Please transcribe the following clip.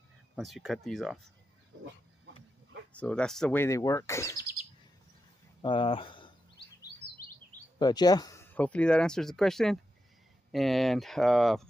once you cut these off. So that's the way they work. But yeah, hopefully that answers the question. And